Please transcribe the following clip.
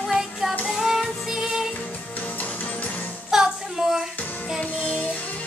Wake up and see Baltimore and me.